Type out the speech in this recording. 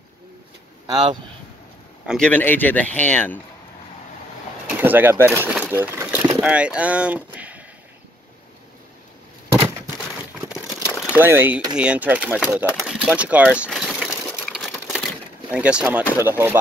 I'm giving AJ the hand because I got better shit to do. All right, so anyway, he interrupted my slow talk. Bunch of cars. And guess how much for the whole box?